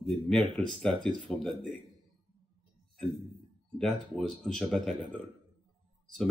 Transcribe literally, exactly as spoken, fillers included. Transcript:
The miracle started from that day. And that was on Shabbat HaGadol. So.